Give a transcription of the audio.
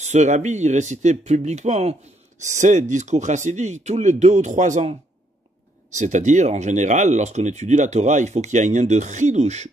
Ce rabbi récitait publiquement ses discours chassidiques tous les 2 ou 3 ans. C'est-à-dire, en général, lorsqu'on étudie la Torah, il faut qu'il y ait un lien de chidouche.